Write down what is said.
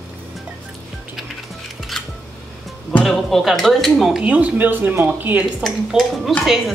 Agora eu vou colocar 2 limão. E os meus limão aqui, eles estão um pouco, não sei.